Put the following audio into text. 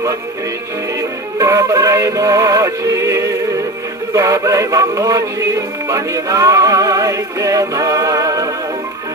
Москвичи, доброй ночи, доброй вам ночи, вспоминайте нас.